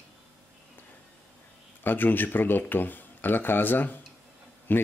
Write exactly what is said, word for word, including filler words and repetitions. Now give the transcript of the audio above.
Aggiungi prodotto alla casa.